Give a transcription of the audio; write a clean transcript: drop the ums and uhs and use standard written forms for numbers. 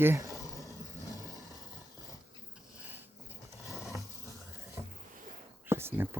Щось не.